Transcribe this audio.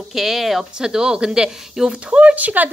이렇게 엎쳐도. 근데 요 torch가.